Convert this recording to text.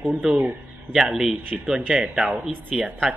Kub ntuj yam li tsis ruaj ntseg rau ib txhia thaj.